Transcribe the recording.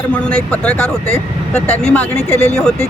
म्हणून एक पत्रकार होते, तर त्यांनी मागणी केलेली होती.